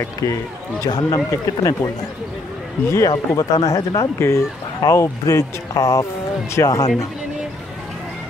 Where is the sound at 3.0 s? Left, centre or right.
Left.